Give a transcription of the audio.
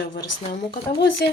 У вересневому каталозі.